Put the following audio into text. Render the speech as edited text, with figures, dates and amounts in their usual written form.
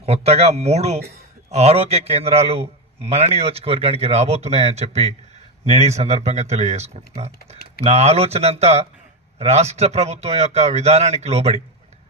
కొత్తగా 3 ఆరోగ్య కేంద్రాలు మన నియోజకవర్గానికి రాబోతున్నాయని చెప్పి నేను ఈ సందర్భంగా తెలియజేసుకుంటున్నాను. నా ఆలోచన అంతా రాష్ట్ర ప్రభుత్వం యొక్క విధానానికి లోబడి.